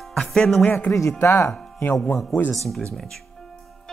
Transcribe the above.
A fé não é acreditar em alguma coisa simplesmente.